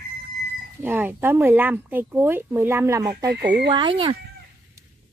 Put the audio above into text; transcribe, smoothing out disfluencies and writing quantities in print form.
Rồi tới 15, cây cuối, 15 là một cây củ quái nha.